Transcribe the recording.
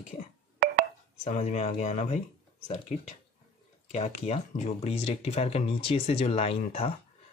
ठीक है, समझ में आ गया ना भाई सर्किट क्या किया। जो ब्रिज रेक्टिफायर का नीचे से जो लाइन था